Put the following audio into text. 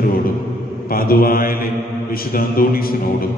ോടും പാദുവായിലെ വിശുദ്ധ അന്തോണീസിനോടും.